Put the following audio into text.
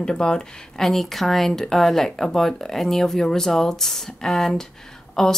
About any kind, like about any of your results, and also.